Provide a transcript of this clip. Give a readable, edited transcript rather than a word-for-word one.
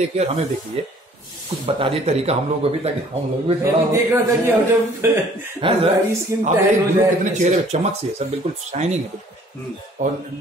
देखिए और हमें देखिए, कुछ बता दिए तरीका हम लोग को भी, ताकि हम लोग भी थोड़ा देख रहा था कि हम जब है सर, हमारी स्किन टैन हो आप देखिए जाए। कितने चेहरे पे चमक सी है सर, बिल्कुल शाइनिंग है बिल्कुल। और।